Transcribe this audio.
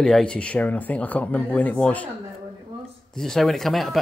Early 80s, Sharon, I think. I can't remember when it was. Does it say when it came out?